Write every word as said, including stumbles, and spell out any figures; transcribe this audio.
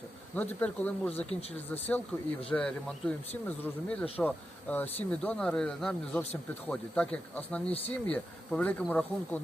Ну, тепер, коли ми вже закінчили засілку і вже ремонтуємо сім'ї, зрозуміли, що е, сім'ї донори нам не зовсім підходять, так як основні сім'ї, по великому рахунку,